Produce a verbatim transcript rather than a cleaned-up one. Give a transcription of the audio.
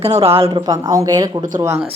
ஒரு ஆள் இருப்பாங்க, அவங்க கையில் கொடுத்துருவாங்க.